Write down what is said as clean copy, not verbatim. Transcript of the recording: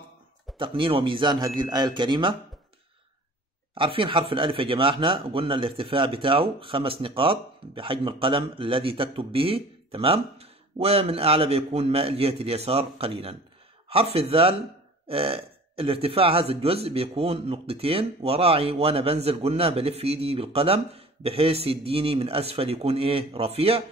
تقنين وميزان هذه الآية الكريمة. عارفين حرف الألف يا جماعة، إحنا قلنا الارتفاع بتاعه 5 نقاط بحجم القلم الذي تكتب به، تمام، ومن أعلى بيكون مائل جهة اليسار قليلا. حرف الذال الارتفاع هذا الجزء بيكون نقطتين، وراعي وأنا بنزل قلنا بلف ايدي بالقلم بحيث يديني من أسفل يكون إيه رفيع.